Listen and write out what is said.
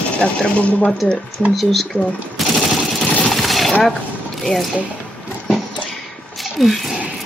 Так, треба врубати функцію скла. Так, я так.